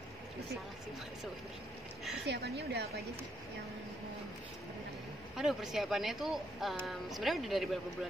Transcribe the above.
Serba salah sih, Mbak, sebenarnya. Persiapannya udah apa aja sih yang mau? Aduh, persiapannya tuh sebenarnya udah dari beberapa bulan.